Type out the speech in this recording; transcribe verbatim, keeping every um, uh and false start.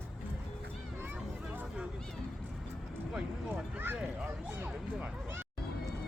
뭐가 있는 것 같은데 아, 요즘에 냄새가 안 좋아.